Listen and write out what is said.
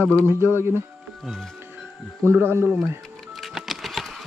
Belum hijau lagi nih. Mundurkan dulu, Mai.